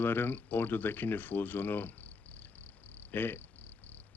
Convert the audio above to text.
Ordudaki nüfuzunu ve